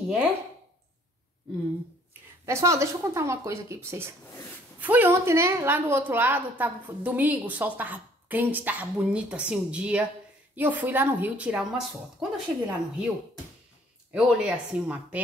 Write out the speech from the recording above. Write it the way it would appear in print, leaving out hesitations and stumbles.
É? Pessoal, deixa eu contar uma coisa aqui pra vocês. Fui ontem, né? Lá no outro lado, tava domingo, o sol tava quente, tava bonito assim o dia. E eu fui lá no rio tirar umas fotos. Quando eu cheguei lá no rio, eu olhei assim uma pedra.